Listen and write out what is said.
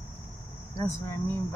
That's what I mean.